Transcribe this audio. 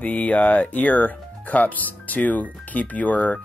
The ear cups to keep your